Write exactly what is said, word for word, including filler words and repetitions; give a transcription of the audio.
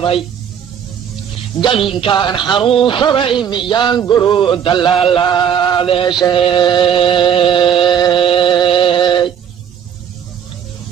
Gaminkaan xanuunsaday miyaan guru dallaalaadeeshay.